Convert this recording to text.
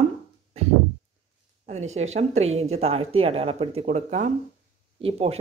അതിനുശേഷം 3 ഇഞ്ച് താഴ്ത്തി അടയാളപ്പെടുത്തി കൊടുക്കാം. ഈ പോർഷൻ.